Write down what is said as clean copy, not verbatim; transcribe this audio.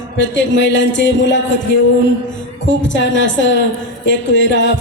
प्रत्येक महिलांची मुलाखत घेऊन खूप छान असं एकविरा.